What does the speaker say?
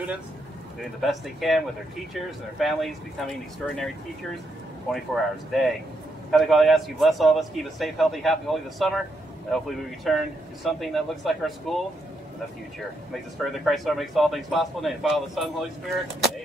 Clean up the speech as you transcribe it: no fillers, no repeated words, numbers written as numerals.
Students doing the best they can with their teachers and their families, becoming extraordinary teachers 24 hours a day. Heavenly Father, I ask you bless all of us, keep us safe, healthy, happy, holy this summer, and hopefully we return to something that looks like our school in the future. Make this prayer that Christ Lord makes all things possible. In the name of the Father, the Son, Holy Spirit. Amen.